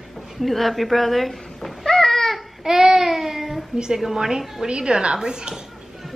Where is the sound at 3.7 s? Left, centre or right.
Centre.